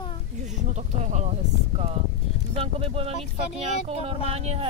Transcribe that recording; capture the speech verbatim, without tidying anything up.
Ježiš, no tak to je hele hezká. Zuzanko, my budeme mít fakt nějakou normálně.